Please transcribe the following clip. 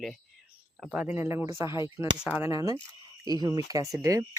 അപ്പോൾ അതിനെല്ലാം കൂടി സഹായിക്കുന്ന ഒരു സാധനമാണ് ഈ ഹ്യൂമിക് ആസിഡ്.